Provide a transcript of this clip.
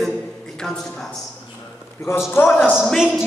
It comes to pass. Because God has made.